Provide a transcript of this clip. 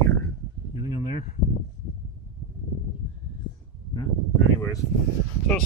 Here. Anything on there? No? Anyways, so.